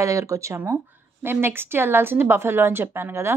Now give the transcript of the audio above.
దగ్గరకు వచ్చాము. మేము నెక్స్ట్ వెళ్ళాల్సింది బఫెలో అని చెప్పాను కదా.